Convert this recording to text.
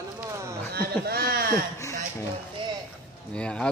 Nga naman, kahit konti. Ayan.